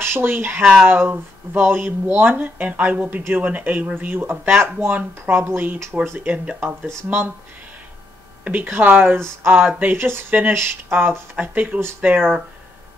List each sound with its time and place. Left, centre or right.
0.0 s speech: right
8.5 s speech: right